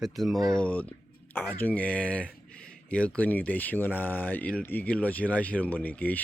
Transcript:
하여튼 뭐 나중에 여건이 되시거나 이 길로 지나시는 분이 계시.